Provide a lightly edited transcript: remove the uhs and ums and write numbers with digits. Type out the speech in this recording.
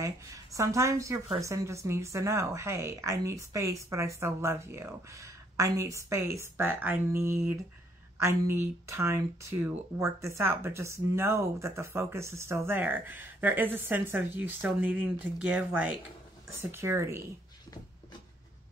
Sometimes your person just needs to know, hey, I need space, but I still love you. I need space, but I need time to work this out. But just know that the focus is still there. There is a sense of you still needing to give, like, security.